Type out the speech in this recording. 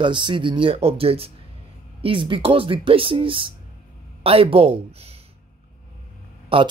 Can see the near object is because the person's eyeballs are.